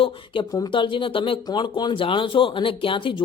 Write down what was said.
કે ફૂમતાળજીને તમે કોણ કોણ જાણો છો અને ક્યાંથી?